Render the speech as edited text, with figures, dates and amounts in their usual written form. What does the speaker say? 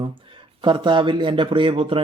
കർത്താവിൽ എന്റെ പ്രിയപുത്രൻ.